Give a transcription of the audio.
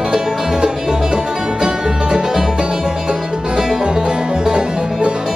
(no speech)